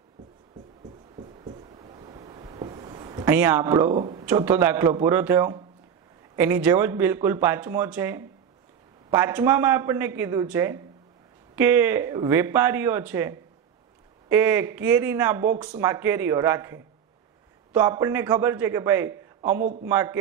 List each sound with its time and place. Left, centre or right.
1.1 s a sound: centre
3.9 s speech: centre
19.6 s a man's voice: right
19.9 s speech: centre